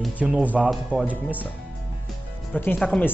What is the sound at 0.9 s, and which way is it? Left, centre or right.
Speech, right.